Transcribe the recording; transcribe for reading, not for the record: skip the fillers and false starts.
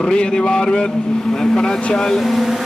Tredje varvet med Kadett Kjell.